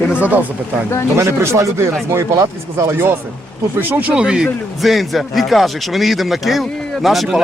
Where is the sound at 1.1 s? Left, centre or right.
Right; by 4.2 s centre.